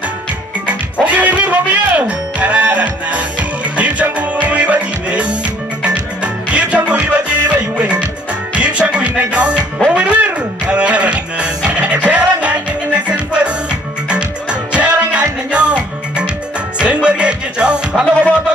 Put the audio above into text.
Ongiwirwir komie. Kipchangui bajibe. Kipchangui bajibe iwe. Kipchangui nenyo. Owirwir. Cherangany ne sengwer. Cherangany nenyo. Sengwer yechecho. Kale koboto.